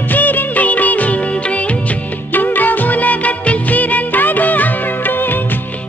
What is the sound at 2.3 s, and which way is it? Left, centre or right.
Music of bollywood, left.